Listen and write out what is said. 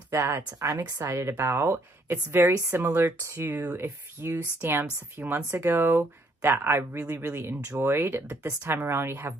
That I'm excited about. It's very similar to a few stamps a few months ago that I really, really enjoyed, but this time around you have